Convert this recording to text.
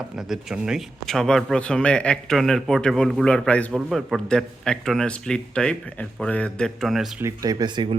আপনাদের জন্যই। সবার প্রথমে 1 টনের পোর্টেবলগুলোর প্রাইস বলবো, এরপর 1 টনের স্প্লিট টাইপ, এরপরে 1.5 টনের স্প্লিট টাইপ এসিগুলো।